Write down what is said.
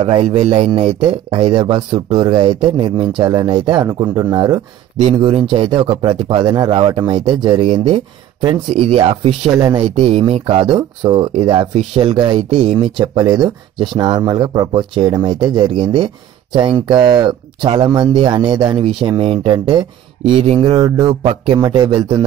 Railway line అయితే హైదరాబాద్ చుట్టూరుగా అయితే నిర్మించాలని అయితే అనుకుంటున్నారు. దీని గురించి అయితే ఒక ప్రతిపాదన రావటం అయితే జరిగింది. ఫ్రెండ్స్, ఇది అఫీషియల్ అని అయితే ఏమీ కాదు. సో ఇది అఫీషియల్గా అయితే ఏమీ చెప్పలేదు, జస్ట్ నార్మల్గా ప్రపోజ్ చేయడం అయితే జరిగింది. ఇంకా చాలామంది అనేదాని విషయం ఏంటంటే ఈ రింగ్ రోడ్డు పక్కెమ్మటే వెళ్తుంది.